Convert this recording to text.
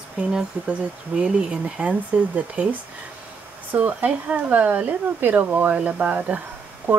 Peanuts because it really enhances the taste. So I have a little bit of oil, about a quarter.